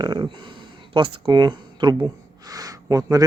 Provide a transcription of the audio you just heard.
пластикову трубу. От,